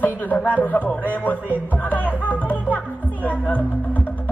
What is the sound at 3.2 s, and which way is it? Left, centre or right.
Speech, left.